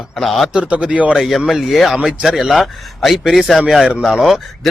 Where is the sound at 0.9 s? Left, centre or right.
Right.